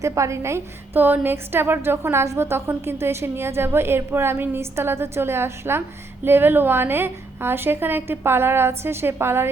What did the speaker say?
পারি নাই। তো নেক্সট আবার যখন আসবো তখন কিন্তু এসে নিয়ে যাব। এরপর আমি নিচতলাতে চলে আসলাম লেভেল 1-এ। আর সেখানে একটি পার্লার আছে, সে পার্লারে।